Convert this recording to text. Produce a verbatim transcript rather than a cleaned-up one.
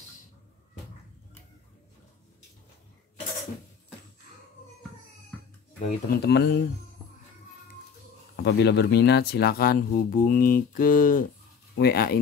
Bagi teman-teman apabila berminat silakan hubungi ke W A ini.